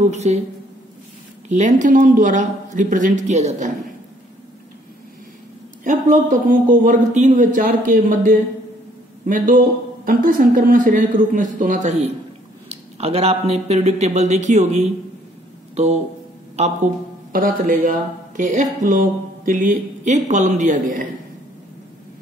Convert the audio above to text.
रूप से लैंथेनॉन द्वारा रिप्रेजेंट किया जाता है। एफ ब्लॉक तत्वों को वर्ग 3 व 4 के मध्य में दो अंतःसंक्रमण श्रेणी के रूप में स्थित होना चाहिए। अगर आपने पीरियोडिक टेबल देखी होगी तो आपको पता चलेगा कि एफ ब्लॉक के लिए एक कॉलम दिया गया है।